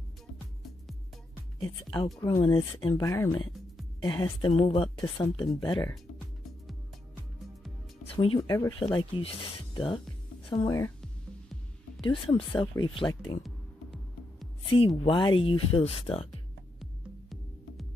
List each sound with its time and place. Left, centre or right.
1.6 s speech: left
8.2 s speech: left
12.0 s speech: left
15.0 s speech: left